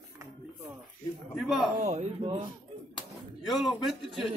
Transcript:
Иба. ЙоалгӀа моттиге.